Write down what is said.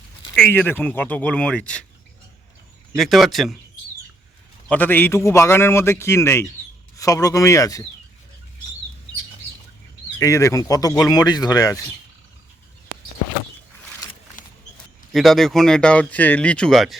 এই যে দেখুন কত গোলমরিচ, দেখতে পাচ্ছেন? অর্থাৎ এইটুকু বাগানের মধ্যে কি নেই, সব রকমই আছে। এই যে দেখুন কত গোলমরিচ ধরে আছে। এটা দেখুন, এটা হচ্ছে লিচু গাছ।